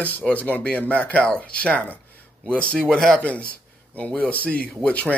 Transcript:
Or is it going to be in Macau, China? We'll see what happens, and we'll see what